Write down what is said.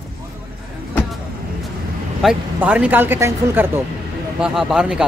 भाई बाहर निकाल के टैंक फुल कर दो। हाँ, बाहर निकाल।